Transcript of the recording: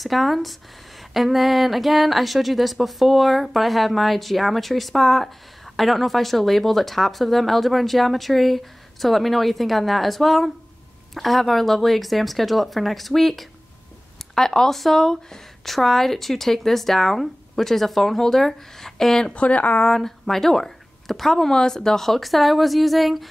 Hexagons. And then again, I showed you this before, but I have my geometry spot. I don't know if I should label the tops of them algebra and geometry, so let me know what you think on that as well. I have our lovely exam schedule up for next week. I also tried to take this down, which is a phone holder, and put it on my door. The problem was the hooks that I was using.